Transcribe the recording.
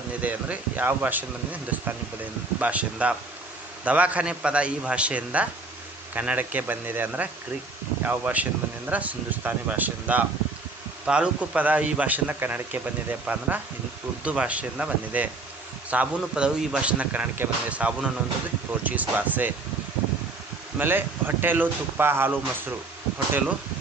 ಬಂದಿದೆ ಅಂದರೆ ಯಾವ ಭಾಷೆಯಿಂದ ಬಂದಿದೆ? ಹಿಂದೂಸ್ತಾನಿ ಭಾಷೆಯಿಂದ. ದವಾಖಾನೆ ಪದ ಈ ಭಾಷೆಯಿಂದ ಕನ್ನಡಕ್ಕೆ ಬಂದಿದೆ ಅಂದರೆ ಗ್ರೀಕ್. ಯಾವ ಭಾಷೆಯಿಂದ ಬಂದಿದೆ ಅಂದ್ರೆ ಹಿಂದೂಸ್ತಾನಿ ಭಾಷೆಯಿಂದ. ತಾಲೂಕು ಪದ ಈ ಭಾಷೆಯಿಂದ ಕನ್ನಡಕ್ಕೆ ಬಂದಿದೆಯಪ್ಪ ಅಂದ್ರೆ ಉರ್ದು ಭಾಷೆಯಿಂದ ಬಂದಿದೆ. ಸಾಬೂನು ಪದವು ಈ ಭಾಷೆಯಿಂದ ಕನ್ನಡಕ್ಕೆ ಬಂದಿದೆ. ಸಾಬೂನು ಅನ್ನುವಂಥದ್ದು ಪೋರ್ಚುಗೀಸ್ ಭಾಷೆ. ಆಮೇಲೆ ಹೋಟೆಲು, ತುಪ್ಪ, ಹಾಲು, ಮೊಸರು. ಹೋಟೆಲು.